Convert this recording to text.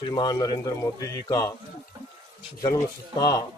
श्रीमान नरेंद्र मोदी जी का जन्म सप्ताह।